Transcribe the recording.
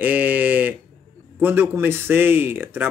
Quando eu comecei a